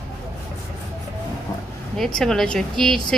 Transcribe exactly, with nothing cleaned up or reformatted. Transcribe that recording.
Để xem là chỗ chi.